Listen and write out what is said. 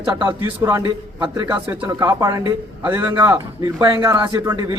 చట్టాలు తీసుకురండి, పత్రికా స్వేచ్ఛను కాపాడండి. అదేవిధంగా నిర్భయంగా రాసేటువంటి.